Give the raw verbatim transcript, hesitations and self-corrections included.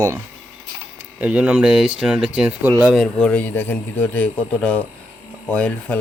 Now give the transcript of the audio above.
কম, এর জন্য আমরা এই স্ট্যান্ডারটা চেঞ্জ করলাম। এরপর এই যে দেখেন ভিতর থেকে কতটা অয়েল ফেলা।